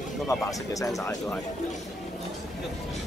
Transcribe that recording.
嗰個白色嘅 sensor 嚟都係。